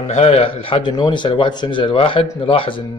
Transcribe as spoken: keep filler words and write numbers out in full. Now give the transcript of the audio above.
النهاية الحد النوني سالب واحد أس n زائد واحد، نلاحظ إن.